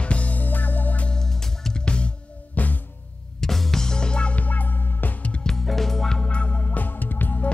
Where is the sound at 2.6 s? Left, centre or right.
Left.